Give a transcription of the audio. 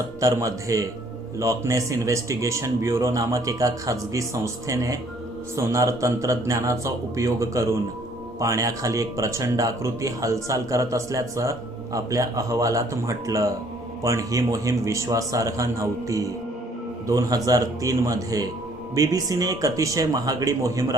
70मध्ये Loch Ness investigation bureau नामक एका खाजगी संस्थेने सोनार तंत्रज्ञानाचा उपयोग करून पाण्याखाली एक प्रचंड आकृती हालचाल करत असल्याचं आपल्या अहवालात म्हटलं. पण ही मोहीम विश्वासार्ह नव्हती. 2003मध्ये बीबीसीने एक अतिशय महागडी मोहीम.